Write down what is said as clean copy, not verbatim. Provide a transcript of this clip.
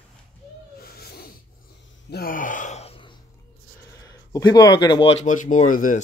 Well, people aren't going to watch much more of this.